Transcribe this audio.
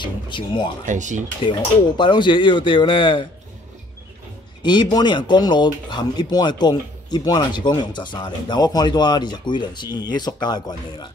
伤满。嘿是。对哦，哦，白拢是会摇著呢。因一般你若公路含一般的讲，一般人是讲用13轮，但我看你拄仔20几轮，是因为彼塑胶的关系嘛。